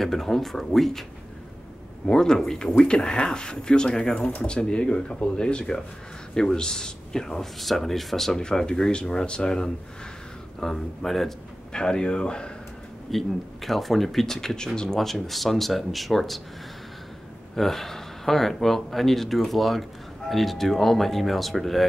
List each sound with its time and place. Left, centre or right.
0.0 s speech: centre
2.0 s speech: centre
4.1 s speech: left; by 8.4 s centre
8.4 s speech: centre
13.1 s speech: centre
17.6 s speech: centre